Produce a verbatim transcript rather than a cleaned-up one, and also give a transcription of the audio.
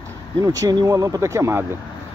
E não tinha nenhuma lâmpada queimada.